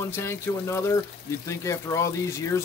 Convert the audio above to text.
One tank to another, you'd think after all these years